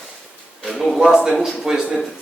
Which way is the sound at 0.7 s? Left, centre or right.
Centre.